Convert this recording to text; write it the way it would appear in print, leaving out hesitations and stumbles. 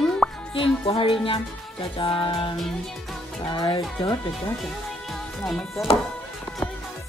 Chiên của Hari nha. Cho đây, chết rồi, chết rồi. Cái này mới chết rồi.